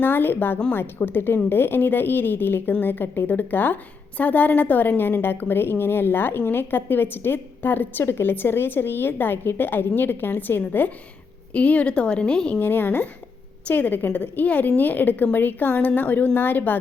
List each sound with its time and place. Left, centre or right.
0.0 s a woman's voice: left; by 12.5 s centre
12.5 s a woman's voice: left